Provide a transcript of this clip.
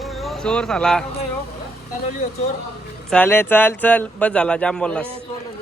चोर झाला. चाले, चल चल, बस झाला, जाम बोललास.